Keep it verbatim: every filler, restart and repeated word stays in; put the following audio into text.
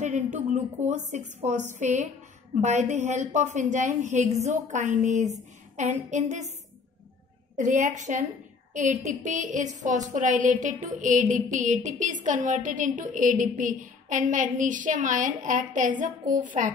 Into glucose six phosphate by the help of enzyme hexokinase, and in this reaction A T P is phosphorylated to A D P. A T P is converted into A D P and magnesium ion act as a cofactor.